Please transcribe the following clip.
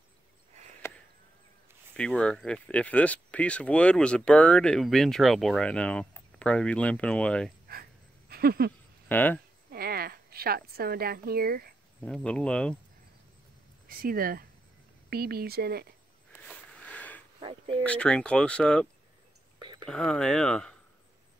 If this piece of wood was a bird, it would be in trouble right now. Probably be limping away. Huh? Yeah, shot some down here. Yeah, a little low. See the BBs in it. Right there. Extreme close up. Oh yeah.